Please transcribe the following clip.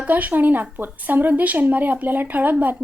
आकाशवाणी नागपूर. समृद्धी शेनमारे आपल्याला ठळक बातम्या.